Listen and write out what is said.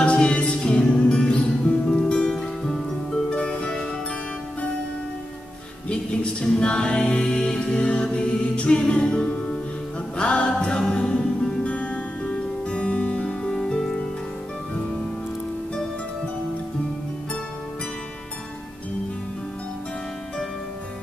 His kin. Methinks tonight he'll be dreaming about Dublin.